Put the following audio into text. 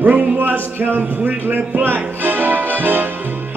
Room was completely black.